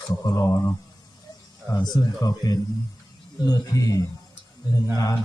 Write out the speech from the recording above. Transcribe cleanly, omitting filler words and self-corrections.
สกลเนาะ ซึ่งก็เป๋นเนื้อตี้ 1 งาน